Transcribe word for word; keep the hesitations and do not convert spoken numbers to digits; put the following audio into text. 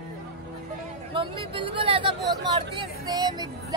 Mummy बिल्कुल ऐसा pose मारती है, सेम।